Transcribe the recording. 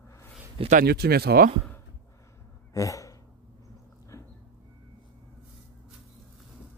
일단 요쯤에서 예.